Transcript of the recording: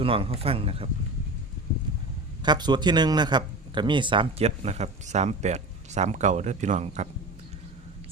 น้องเขาฟังนะครับ ครับสูตรที่หนึ่งนะครับก็มี37นะครับ38 39เด้อพี่น้องครับ